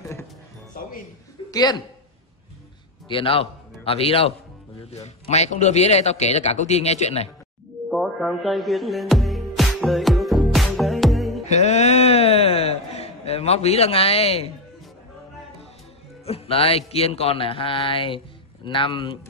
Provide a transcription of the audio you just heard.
6.000. Kiên. Tiền đâu? À, ví đâu? Mày không đưa ví đây tao kể cho cả công ty nghe chuyện này. Có chàng trai viết lên đây lời yêu thương cô gái ấy. Móc ví ra ngay. Đây, Kiên còn là 2, 5.